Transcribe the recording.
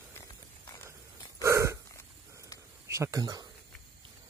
Sắp cần.